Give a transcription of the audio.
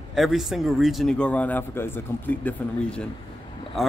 Every single region you go around Africa is a complete different region.